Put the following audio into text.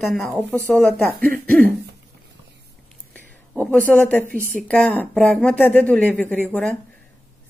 Όπως όλα τα φυσικά πράγματα, δεν δουλεύει γρήγορα.